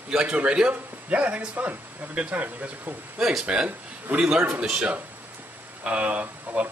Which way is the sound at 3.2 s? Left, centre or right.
Centre.